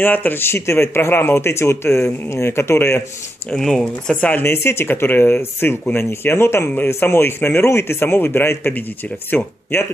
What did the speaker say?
Генератор считывает программа вот эти вот, которые, ну, социальные сети, которые ссылку на них, и оно там само их номерует и само выбирает победителя. Все. Я тут.